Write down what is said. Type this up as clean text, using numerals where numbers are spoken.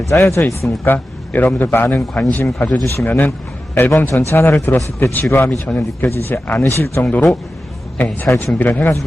짜여져 있으니까 여러분들 많은 관심 가져주시면은 앨범 전체 하나를 들었을 때 지루함이 전혀 느껴지지 않으실 정도로 잘 준비를 해가지고.